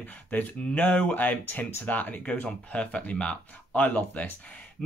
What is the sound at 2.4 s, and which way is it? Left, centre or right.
Speech, left.